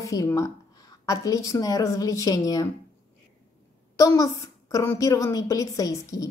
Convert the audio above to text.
Фильма. Отличное развлечение. Томас – коррумпированный полицейский.